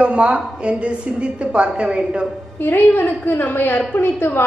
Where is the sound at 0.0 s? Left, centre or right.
Right.